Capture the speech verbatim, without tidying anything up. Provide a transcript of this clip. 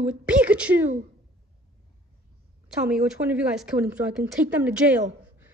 With Pikachu! Tell me which one of you guys killed him so I can take them to jail.